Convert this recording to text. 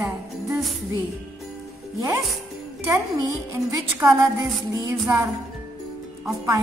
This way. Yes? Tell me in which color these leaves are of pineapple.